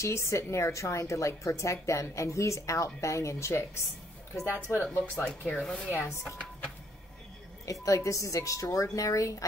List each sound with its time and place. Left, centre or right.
0.0 s a woman's voice: left
5.1 s speech: centre
7.6 s a woman's voice: left